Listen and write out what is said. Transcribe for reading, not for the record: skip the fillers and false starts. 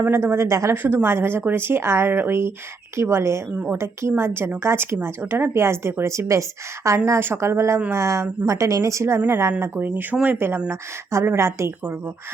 বান্না তোমাদের দেখালাম, শুধু মাছ ভাজা করেছি। আর ওই কি বলে ওটা কি মাছ যেন, কাচকি মাছ, ওটা না পেঁয়াজ দিয়ে করেছি ব্যাস। আর না সকালবেলা মাটন এনেছিল, আমি না রান্না করিনি, সময় পেলাম না, ভাবলাম রাতেই করব।